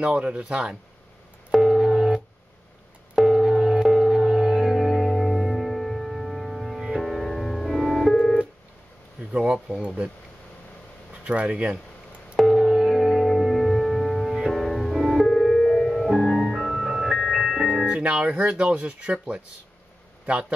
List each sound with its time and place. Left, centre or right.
0.0 s speech: right
1.5 s busy signal: centre
2.0 s music: centre
3.3 s music: centre
9.4 s speech: centre
11.2 s speech: right
12.4 s music: centre
18.2 s speech: right